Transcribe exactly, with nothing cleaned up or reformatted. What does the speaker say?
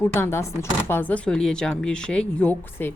Buradan da aslında çok fazla söyleyeceğim bir şey yok sevgili.